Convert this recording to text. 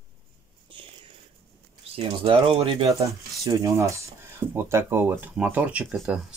Всем здорово, ребята! Сегодня у нас вот такой вот моторчик. Это